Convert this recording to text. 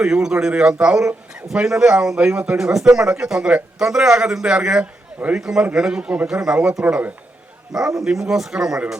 ಇವ್ರದ್ದು ಹೊಡೀರಿ ಅಂತ ಅವರು ಫೈನಲಿ ಆ ಒಂದು 50 ಅಡಿ ರಸ್ತೆ ಮಾಡೋಕ್ಕೆ ತೊಂದರೆ ಆಗೋದ್ರಿಂದ ಯಾರಿಗೆ? ರವಿಕುಮಾರ್ ಗಣಗಕ್ಕೆ ಹೋಗ್ಬೇಕಾದ್ರೆ 40 ರೋಡವೆ. ನಾನು ನಿಮಗೋಸ್ಕರ ಮಾಡಿರೋದು.